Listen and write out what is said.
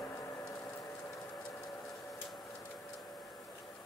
(no speech)